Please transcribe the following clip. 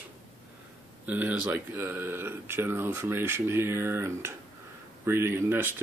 Then it has like general information here and breeding and nesting.